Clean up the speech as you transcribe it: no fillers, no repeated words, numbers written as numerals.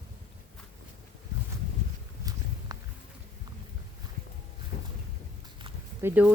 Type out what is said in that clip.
ไปดู